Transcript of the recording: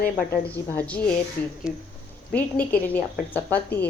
बटाट्याची भाजी आहे, बीटनी केलेली आपण चपाती आहे.